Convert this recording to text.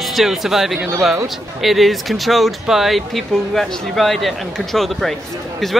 Still surviving in the world. It is controlled by people who actually ride it and control the brakes. Because